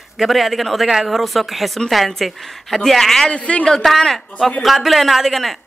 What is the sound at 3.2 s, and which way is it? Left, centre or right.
Speech, left.